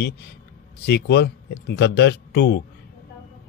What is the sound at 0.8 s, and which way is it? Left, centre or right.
Speech, left.